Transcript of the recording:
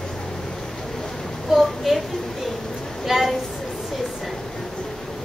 For everything there is a season.